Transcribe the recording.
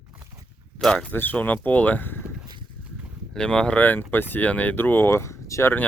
Так, зайшов на поле. Лімагрейн посіяний 2 червня.